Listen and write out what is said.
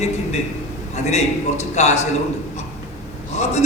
ഉണ്ട്. അതിനെ കുറച്ച് കാശ് ചെലവുണ്ട്. അത്.